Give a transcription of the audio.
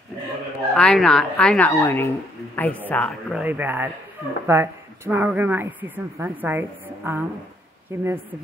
I'm not winning. I suck really bad. But tomorrow we're gonna might see some fun sights. You missed the